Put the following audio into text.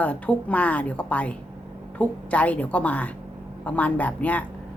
ทุกข์มาเดี๋ยวก็ไป ทุกข์ใจเดี๋ยวก็มา ประมาณแบบเนี้ย